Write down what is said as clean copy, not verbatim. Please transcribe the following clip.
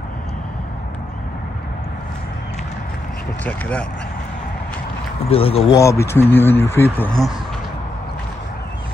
Let's go check it out. It'll be like a wall between you and your people, huh?